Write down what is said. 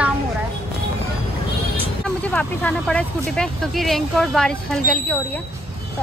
शाम हो रहा है। मुझे वापस आना पड़ा स्कूटी पे क्योंकि रेनकोट बारिश हल्की हल्की हो रही है। तो।